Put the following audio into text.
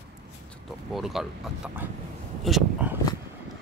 ちょっとボールがあった。よいしょ。